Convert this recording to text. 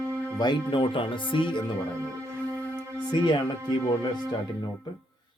White നോട്ടാണ് C എന്ന് പറയുന്നത്. C ആണ് കീബോർഡിലെ സ്റ്റാർട്ടിംഗ് not.